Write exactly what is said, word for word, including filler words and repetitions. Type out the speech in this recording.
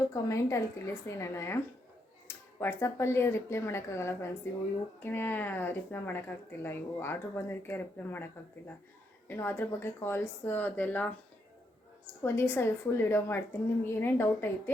ಕಮೆಂಟಲ್ಲಿ ತಿಳಿಸಿ. ನಾನು ವಾಟ್ಸಪ್ಪಲ್ಲಿ ರಿಪ್ಲೈ ಮಾಡೋಕ್ಕಾಗಲ್ಲ ಫ್ರೆಂಡ್ಸ್. ಇವು ಇವಕ್ಕೇ ರಿಪ್ಲೈ ಮಾಡೋಕ್ಕಾಗ್ತಿಲ್ಲ, ಇವು ಆರ್ಡ್ರ್ ಬಂದಿದ್ದಕ್ಕೆ ರಿಪ್ಲೈ ಮಾಡೋಕ್ಕಾಗ್ತಿಲ್ಲ. ಇನ್ನು ಅದ್ರ ಬಗ್ಗೆ ಕಾಲ್ಸ್ ಅದೆಲ್ಲ ಒಂದು ದಿವಸ ಫುಲ್ ವಿಡಿಯೋ ಮಾಡ್ತೀನಿ. ನಿಮ್ಗೆ ಏನೇನು ಡೌಟ್ ಐತಿ.